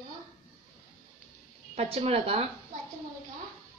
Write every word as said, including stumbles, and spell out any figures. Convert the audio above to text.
பச்சை மிளகா, பச்சை மிளகா.